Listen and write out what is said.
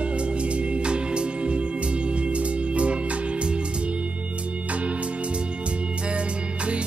And please.